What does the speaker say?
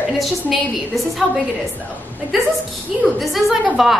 And it's just navy. This is how big it is though. Like, this is cute. This is like a vibe.